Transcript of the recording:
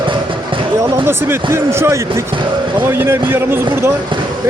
Allah nasip etti, Uşak'a gittik. Ama yine bir yarımız burada.